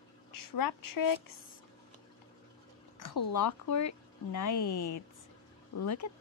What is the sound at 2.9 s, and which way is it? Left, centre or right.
Speech, left.